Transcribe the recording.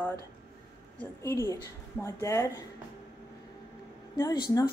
He's an idiot. My dad knows nothing.